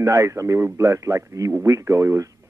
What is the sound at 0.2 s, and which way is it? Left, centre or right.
A man's voice, right.